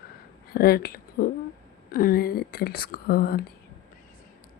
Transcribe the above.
రేట్లకు అనేది తెలుసుకోవాలి.